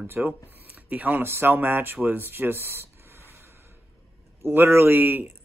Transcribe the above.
Too. The Hell in a Cell match was just literally.